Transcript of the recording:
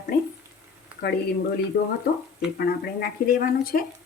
આપણે કડી લીમડો લીધો હતો તે પણ આપણે નાખી દેવાનો છે.